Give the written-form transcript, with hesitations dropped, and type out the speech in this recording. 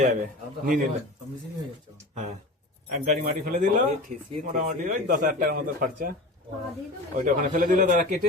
যাবে, নিয়ে নিল। হ্যাঁ, এক গাড়ি মাটি ফেলে দিল, মোটামুটি ওই 10,000 টাকার মতো খরচা। ওইটা ওখানে ফেলে দিল, তারা কেটে।